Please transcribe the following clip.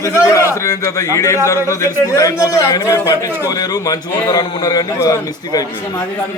కూడా అవసరం లేని తర్వాత ఈడేం జరుగుతుందో తెలుసుకుంటే అయిపోతుంది కానీ మీరు పట్టించుకోలేరు, మంచి కొడతారు అనుకున్నారు కానీ మిస్టేక్ అయిపోయింది.